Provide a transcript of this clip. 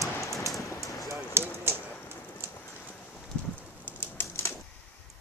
Die zijn zo mooi, hè?